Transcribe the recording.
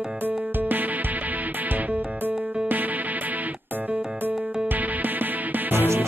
(no speech)